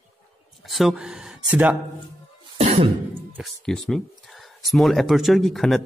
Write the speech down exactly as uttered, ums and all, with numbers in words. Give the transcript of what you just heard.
So sida, excuse me, small aperture gi khana.